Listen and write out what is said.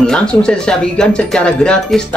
Langsung saja saya bagikan secara gratis.